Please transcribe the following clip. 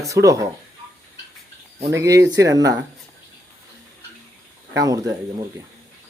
ছোট অনেকেই চিনেন না, কামড় দেয় এই যে মুরগি।